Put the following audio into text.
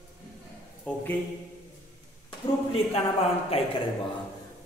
Okay, proof लिहिताना बाळा काय करायचं बघा.